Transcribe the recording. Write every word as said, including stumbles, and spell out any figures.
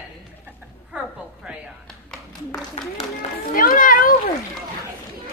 Purple crayon. Still not over.